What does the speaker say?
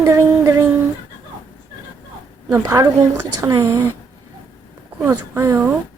드링 드링. 난 바로 궁극기 차네. 포코가 좋아요.